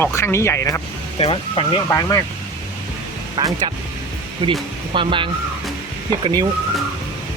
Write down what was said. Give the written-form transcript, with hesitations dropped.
ออกข้างนี้ใหญ่นะครับ แต่ว่าฝั่งนี้บางมาก บางจัด ดูดิความบาง เทียบกับนิ้ว